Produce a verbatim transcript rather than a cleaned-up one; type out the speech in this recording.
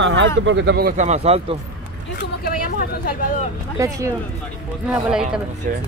Más alto porque tampoco está más alto. Es como que vayamos a San Salvador. Qué chido. Una voladita.